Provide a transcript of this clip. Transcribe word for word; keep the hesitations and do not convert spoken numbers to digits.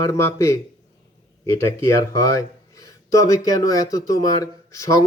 মাপে? এটা কি আর হয়? তবে কেন এত তোমার?